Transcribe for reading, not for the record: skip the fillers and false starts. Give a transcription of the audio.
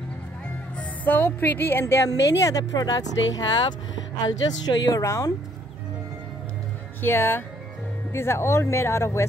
So pretty, and there are many other products they have. I'll just show you around. Here, these are all made out of West.